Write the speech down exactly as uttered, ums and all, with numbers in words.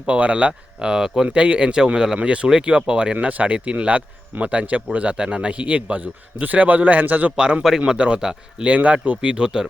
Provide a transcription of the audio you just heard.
पवाराला अ, कोणत्याही यांच्या उमेदवाराला म्हणजे सुळे किंवा पवार यांना साडेतीन लाख मतांच्या पुढे जाता येणार नाही, ही एक बाजू. दुसऱ्या बाजूला ह्यांचा जो पारंपरिक मतदार होता, लेंगा टोपी धोतर.